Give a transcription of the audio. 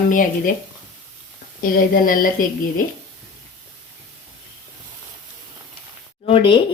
ಕಮ್ಮಿಯಾಗಿದೆ. ಈಗ ಇದನ್ನೆಲ್ಲ ತೆಗೀರಿ ನೋಡಿ.